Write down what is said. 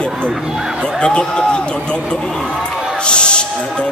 No. Don't. Shh. Don't.